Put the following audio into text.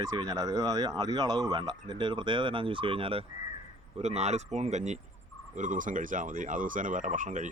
കഴിച്ച് കഴിഞ്ഞാൽ അത് അധികം അളവ് വേണ്ട. ഇതിൻ്റെ ഒരു പ്രത്യേകത എന്നാന്ന് ചോദിച്ചു കഴിഞ്ഞാൽ ഒരു 4 സ്പൂൺ കഞ്ഞി ഒരു ദിവസം കഴിച്ചാൽ മതി. ആ ദിവസം തന്നെ വേറെ ഭക്ഷണം.